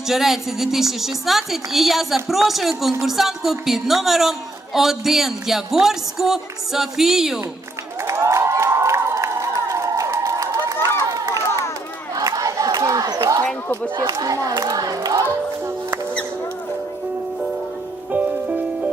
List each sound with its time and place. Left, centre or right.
0.1 s a woman's voice: centre
8.0 s crowd: right
12.1 s battle cry: right
13.4 s a sound: left
14.1 s crowd: right
18.1 s music: right